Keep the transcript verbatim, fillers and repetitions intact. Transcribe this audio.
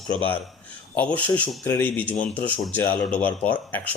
শুক্রবার। অবশ্যই শুক্রের এই বীজমন্ত্র সূর্যের আলো ডোবার পর একশো।